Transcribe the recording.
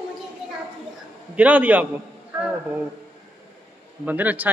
मुझे गिरा दिया। गिरा दिया आपको? हाँ। ओहो, मंदिर अच्छा।